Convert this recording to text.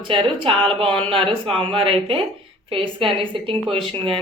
వచ్చారు. చాలా బాగున్నారు స్వామివారు అయితే. ఫేస్ కానీ సిట్టింగ్ పొజిషన్ కానీ.